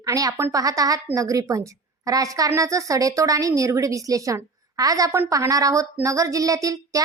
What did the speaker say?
आणि आपण पाहत आहात नगरी पंच, राजकारणाचं सडेतोड आणि निर्भीड विश्लेषण. आज आपण पाहणार आहोत नगर जिल्ह्यातील त्या.